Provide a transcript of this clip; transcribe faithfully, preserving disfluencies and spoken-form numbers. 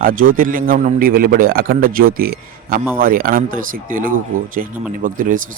ఆ జ్యోతిర్లింగం నుండి వెలువడే అఖండ జ్యోతి అమ్మవారి అనంత శక్తి వెలుగుకు చిహ్నమని భక్తులు విశ్వసిస్తారు.